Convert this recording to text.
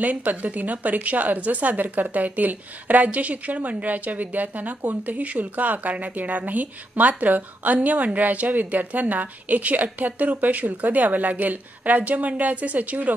Online पद्धतीनं परीक्षा अर्ज सादर करता येतील. राज्य शिक्षण मंडळाच्या विद्यार्थ्यांना कोणतंही शुल्क आकारण्यात येणार नाही. मात्र अन्य मंडळाच्या विद्यार्थ्यांना 178 रुपये शुल्क द्यावं लागेल. राज्य मंडळाचे सचिव डॉ.